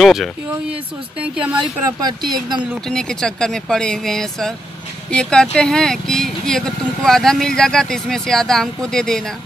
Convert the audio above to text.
क्यों ये सोचते हैं कि हमारी प्रॉपर्टी एकदम लूटने के चक्कर में पड़े हुए हैं सर। ये कहते हैं कि ये अगर तुमको आधा मिल जाएगा तो इसमें से आधा हमको दे देना।